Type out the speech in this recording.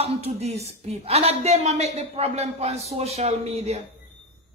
Happen to these people? And a dem a mek di problem pon social media.